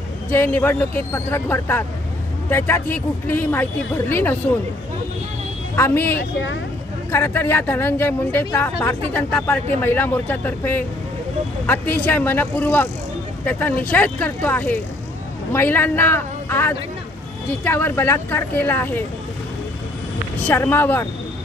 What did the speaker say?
जे निवडणुकीत पत्रक भरतात त्याच्यात ही कुठलीही माहिती भरली नसून आम्ही खरं तर या धनंजय मुंडेचा भारतीय जनता पार्टी महिला मोर्चातर्फे अतिशय मनपूर्वक त्याचा निषेध करतो आहे. महिलांना आज जिच्यावर बलात्कार केला आहे शर्मावर.